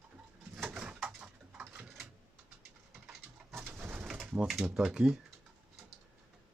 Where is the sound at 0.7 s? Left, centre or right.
Right.